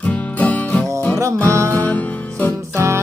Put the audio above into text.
กับทรมานสมสาร